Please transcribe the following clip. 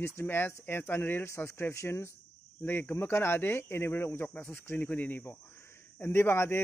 In-stream ads, ads and reel, subscriptions, indake gimikan ade enable ong·jok, na·song screen-niko nibo. Indiba angade.